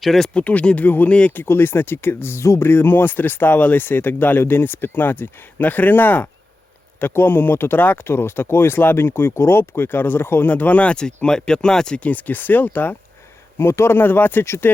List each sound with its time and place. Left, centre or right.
0.0 s speech: centre
0.3 s speech: centre
1.4 s speech: left
13.6 s speech: left